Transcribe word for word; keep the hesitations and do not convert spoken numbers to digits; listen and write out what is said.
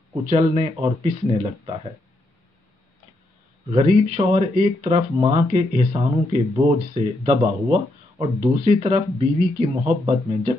कुचलने और पिसने लगता है। गरीब शौहर एक तरफ माँ के एहसानों के बोझ से दबा हुआ और दूसरी तरफ बीवी की मोहब्बत में।